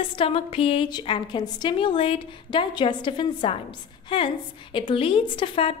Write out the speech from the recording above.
Stomach pH and can stimulate digestive enzymes. Hence, it leads to fat.